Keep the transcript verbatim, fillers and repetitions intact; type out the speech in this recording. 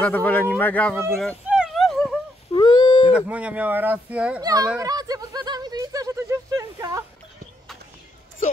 Zadowoleni mega w ogóle. Jednak Monia miała rację, ale... Rację, podpowiada mi Lica, że to dziewczynka. Co?